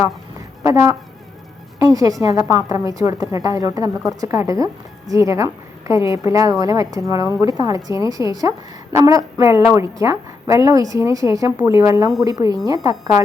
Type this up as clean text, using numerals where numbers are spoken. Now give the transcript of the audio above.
അപ്പോൾ അതാ അതിന് ശേഷം ഞാൻ പാത്രം വെച്ച് കൊടുത്തിട്ടുണ്ട്. അതിലോട്ട് നമ്മൾ കുറച്ച് കടുക്, ജീരകം, കറിവേപ്പില, അതുപോലെ വറ്റൽമുളകും കൂടി താളിച്ചതിന് ശേഷം നമ്മൾ വെള്ളം ഒഴിക്കുക. വെള്ളം ഒഴിച്ചതിന് ശേഷം പുളിവെള്ളം കൂടി പിഴിഞ്ഞ് തക്കാളി.